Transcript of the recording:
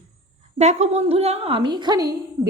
দেখো বন্ধুরা, আমি এখানে